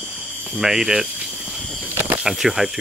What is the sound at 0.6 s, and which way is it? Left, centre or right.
Speech, centre.